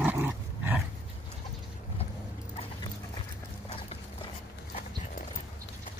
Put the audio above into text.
(no speech)